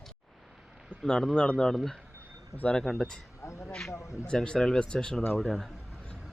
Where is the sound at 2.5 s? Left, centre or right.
Left.